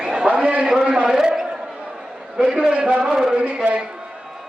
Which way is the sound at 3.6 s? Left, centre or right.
Right.